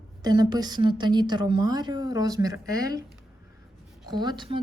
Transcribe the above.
Де написано Таніта Ромаріо, розмір L, код.